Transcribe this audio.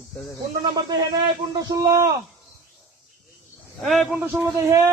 15 নম্বর দেখে নেই, 15 16, এই 15 16 দেখে।